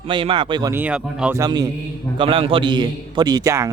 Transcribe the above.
ไม่มากไปกว่านี้ครับ เอาซ้ำนี่กำลังพอดีพอดีจ้าง